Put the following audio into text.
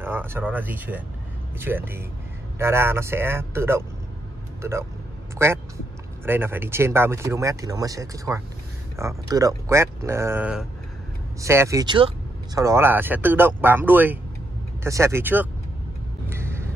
Đó, sau đó là di chuyển. Di chuyển thì radar nó sẽ tự động quét. Ở đây là phải đi trên 30 km thì nó mới sẽ kích hoạt. Đó, tự động quét xe phía trước, sau đó là sẽ tự động bám đuôi theo xe phía trước.